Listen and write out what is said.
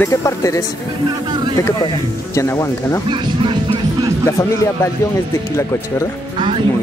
¿De qué parte eres? ¿De qué parte? Yanahuanca, ¿no? La familia Baldeón es de Quiulacocha, ¿verdad? Muy